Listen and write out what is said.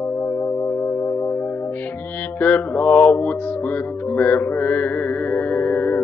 Și te laud sfânt mereu.